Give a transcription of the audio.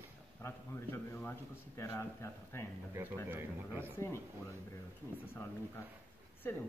Tra l'altro pomeriggio al Bambino Magico si terrà al Teatro Tenda, rispetto al Teatro Gavazzeni, o la Libreria Alchimista sarà l'unica sede un